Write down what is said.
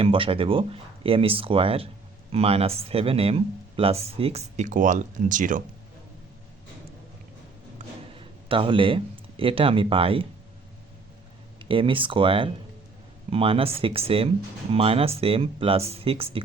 M বসাই দেব, m square minus 7m plus 6 equal 0। তাহলে এটা আমি পাই m square minus 6m minus m plus 6।